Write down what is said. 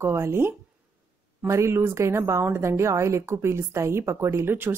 మరీ లూజ్గా అయినా బాగుండదండి, ఆయిల్ ఎక్కువ పీలుస్తాయి పకోడీలు.